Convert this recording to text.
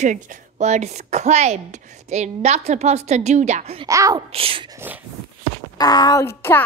Was claimed. They're not supposed to do that. Ouch! Ow, you can't.